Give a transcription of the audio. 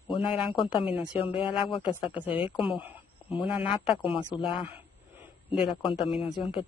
Una gran contaminación, vea el agua que hasta que se ve como una nata, como azulada de la contaminación que